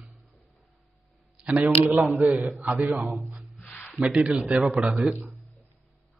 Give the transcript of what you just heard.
ஏன்னா இவங்களுக்கெல்லாம் வந்து அதிகம் மெட்டீரியல் தேவைப்படாது.